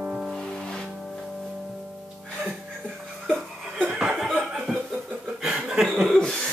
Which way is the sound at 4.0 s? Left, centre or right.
Centre.